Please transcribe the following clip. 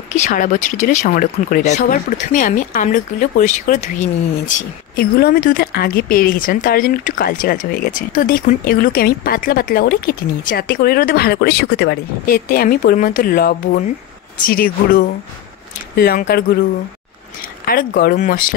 কি সারা বছরের জন্য সংরক্ষণ করে রাখি। সবার প্রথমে আমি আমলকিগুলো পরিষ্কার করে ধুয়ে নিয়ে নিয়েছি। এগুলো আমি দুদিন আগে পেয়ে রেখেছিলাম, তার জন্য একটু কালচে কালচে হয়ে গেছে। তো দেখুন, এগুলোকে আমি পাতলা পাতলা করে কেটে নিয়েছি যাতে করে রোদে ভালো করে শুকোতে পারে। এতে আমি পরিমাণ লবণ, জিরে গুঁড়ো, লঙ্কার গুঁড়ো আর গরম মশলা।